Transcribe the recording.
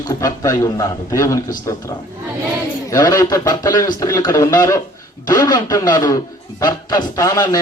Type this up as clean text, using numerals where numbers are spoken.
భర్త అయి ఉన్నాడు. దేవునికి స్తోత్రం. ఎవరైతే భర్త లేని స్త్రీలు ఇక్కడ ఉన్నారో దేవుడు అంటున్నాడు, భర్త స్థానాన్ని.